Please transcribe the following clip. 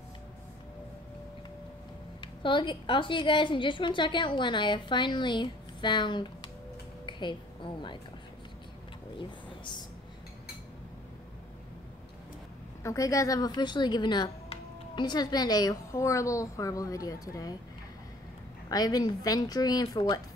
So I'll see you guys in just 1 second when I have finally found cave. Oh my gosh, I can't believe this. Okay guys, I've officially given up. This has been a horrible, horrible video today. I have been venturing for what,